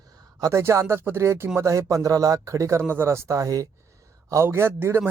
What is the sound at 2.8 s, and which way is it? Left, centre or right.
Speech, right.